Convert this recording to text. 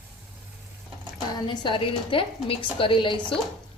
આને સારી રીતે મિક્સ કરી લઈશું.